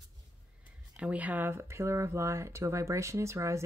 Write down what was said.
And we have Pillar of Light. Your vibration is rising.